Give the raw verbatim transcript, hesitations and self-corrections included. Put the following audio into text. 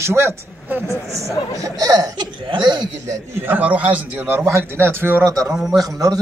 شويط. آه لا يقول اما روح ازن ديال نروح دينا في ورا دار ما يخمن.